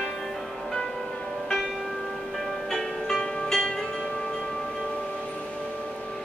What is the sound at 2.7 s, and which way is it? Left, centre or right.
Music, centre.